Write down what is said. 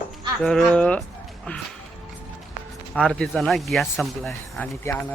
तर आरतीचा ना गॅस संपलाय आणि ती आणा.